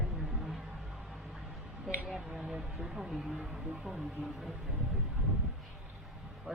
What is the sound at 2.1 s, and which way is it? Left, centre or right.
Speech, centre.